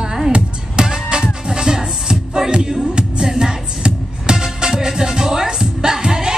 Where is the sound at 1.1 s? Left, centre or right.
Right.